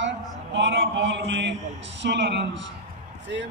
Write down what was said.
12 ball में 16 run.